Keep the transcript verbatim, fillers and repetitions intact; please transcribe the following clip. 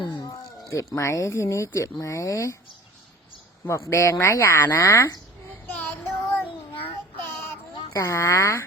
เจ็บไหมทีนี้เจ็บไหม หมวกแดงนะอย่านะ แต่ดูนะแต่ จ๋า